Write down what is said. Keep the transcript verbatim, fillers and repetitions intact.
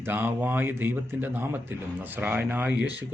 പിതാവായ ദൈവത്തിന്റെ നാമത്തിലും നസ്രായനായ യേശു.